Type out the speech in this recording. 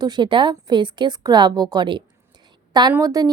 সেটা ফেসকে স্ক্রাবও করে। তার মধ্যে।